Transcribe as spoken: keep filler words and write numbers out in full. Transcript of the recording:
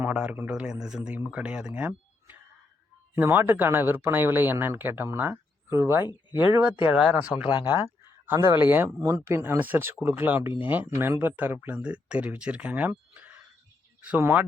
மாடாக இருக்குன்றதுல எந்த சந்தேகமும் கிடையாதுங்க. இந்த மாட்டுக்கான விற்பனை விலை என்னன்னு கேட்டோம்னா ரூபாய் எழுபத்தேழாயிரம் சொல்கிறாங்க. அந்த விலையை முன்பின் அனுசரித்து கொடுக்கலாம் அப்படின்னு நண்பர் தரப்புலேருந்து தெரிவிச்சிருக்காங்க. ஸோ மாட்டு.